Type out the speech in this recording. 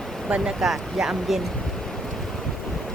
บรรยากาศยามเย็น